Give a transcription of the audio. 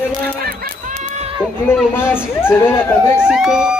Un globo más se eleva con éxito.